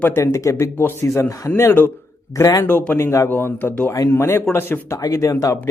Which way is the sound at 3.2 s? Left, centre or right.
Left.